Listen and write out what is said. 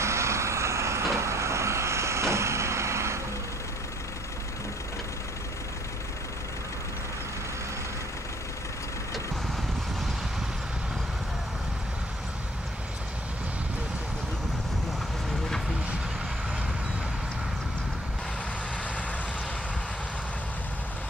(no speech)